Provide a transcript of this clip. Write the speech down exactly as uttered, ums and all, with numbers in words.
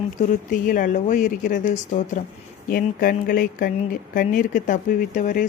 துருத்தியில் அல்லவோ இருக்கிறது. ஸ்தோத்திரம். என் கண்களை கண் கண்ணீருக்கு தப்புவித்தவரே.